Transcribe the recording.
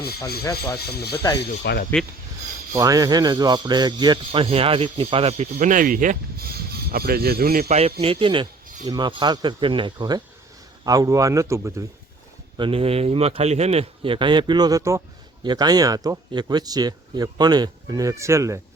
ચાલુ છે, તો આજ તમને બતાવી દઉં પારાપીઠ. તો અહીંયા છે ને, જો આપણે ગેટ પાસે આ રીતની પારાપીઠ બનાવી છે. આપણે જે જૂની પાઇપની હતી ને, એમાં ફારતર કરી નાખ્યો છે. આવડું આ નહોતું બધું. અને એમાં ખાલી છે ને એક અહીંયા પીલો હતો, એક અહીંયા હતો, એક વચ્ચે, એક પણે અને એક છેલ્લે.